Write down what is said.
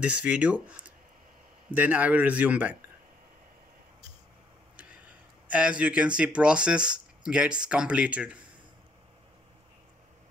This video, then I will resume back. As you can see, process gets completed.